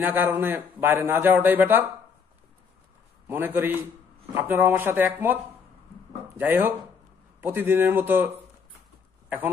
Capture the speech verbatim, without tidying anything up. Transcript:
বিনা কারণে বাইরে না যাওয়াটাই বেটার। মনে করি আপনারাও আমার সাথে একমত। যাই হোক, প্রতিদিনের মতো এখন।